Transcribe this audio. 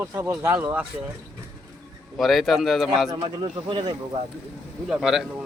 সাবল জালও আছে। পরে এই টান মাছ মাঝে লোক পড়ে যাইবো গা। পরে।